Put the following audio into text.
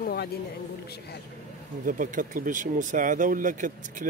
وغادي نقول لك شي حاجة. دابا كطلبي شي مساعدة ولا كتكلي؟